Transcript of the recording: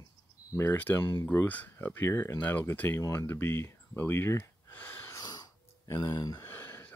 Meristem growth up here, and that'll continue on to be a leader. And then